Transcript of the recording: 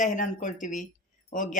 ಏನು ಅಂದ್ಕೊಳ್ತೀವಿ? ಓ.